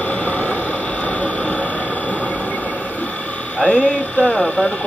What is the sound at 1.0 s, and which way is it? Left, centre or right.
Hum, left.